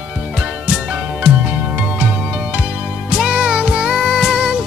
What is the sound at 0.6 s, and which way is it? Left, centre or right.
Music, centre.